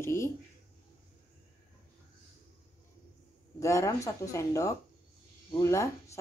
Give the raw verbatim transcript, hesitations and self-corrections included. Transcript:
Garam satu sendok, gula.